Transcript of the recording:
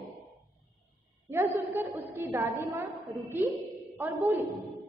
यह सुनकर उसकी दादी माँ रुकी और बोली।